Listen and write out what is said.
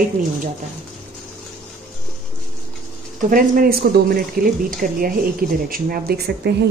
नहीं हो जाता है। तो फ्रेंड्स, मैंने इसको 2 मिनट के लिए बीट कर लिया है एक ही डायरेक्शन में। आप देख सकते हैं।